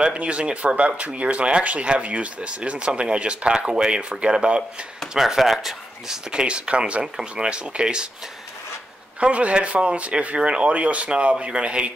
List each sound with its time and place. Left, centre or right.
0.0 s speech: right; by 6.1 s centre
6.3 s speech: right
9.2 s speech: right